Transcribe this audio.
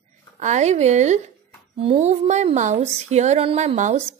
I will move my mouse here on my mouse.